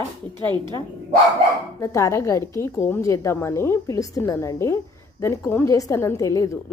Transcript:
ఇట్రా ఇట్రా. నా తారాగాడికి కోమ్ చేద్దామని పిలుస్తున్నానండి. దానికి కోమ్ చేస్తానని తెలియదు.